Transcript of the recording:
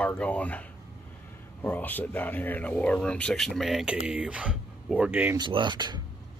Going. We're all sitting down here in the war room section of Man Cave. War games left.